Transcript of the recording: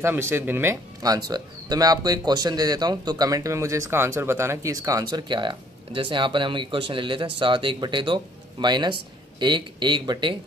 था मिश्रित भिन्न में आंसर। तो मैं आपको एक क्वेश्चन दे देता हूँ, तो कमेंट में मुझे इसका आंसर बताना कि इसका आंसर क्या आया। जैसे यहाँ पर हम एक क्वेश्चन ले लेते हैं, 7 1/2 माइनस 1 1/